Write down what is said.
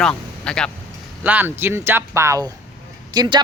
น้องนะครับ ร้านกินจับเป่า กินจับ